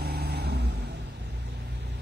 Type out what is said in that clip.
(no speech)